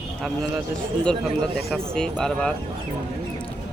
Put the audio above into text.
আপনাদের সুন্দর ফার্মটা দেখাচ্ছি বারবার।